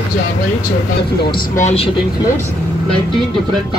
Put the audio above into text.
जा रही छोटा float, small shipping floats, 19 different.